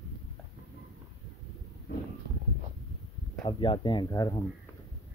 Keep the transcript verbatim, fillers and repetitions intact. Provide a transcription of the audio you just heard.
अब जाते हैं घर हम।